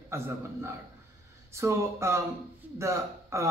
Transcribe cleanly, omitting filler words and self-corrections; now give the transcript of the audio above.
Azaban Nar. So the